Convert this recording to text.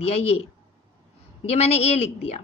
दिया, ये मैंने ए लिख दिया।